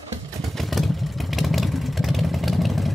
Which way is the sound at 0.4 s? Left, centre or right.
Centre.